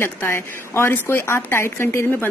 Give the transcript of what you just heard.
लगता है। और इसको आप टाइट कंटेनर में बंद।